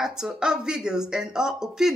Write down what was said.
To all videos and all opinions.